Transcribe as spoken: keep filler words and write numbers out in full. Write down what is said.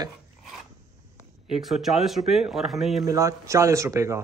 एक सौ चालीस रुपये और हमें ये मिला चालीस रुपये का।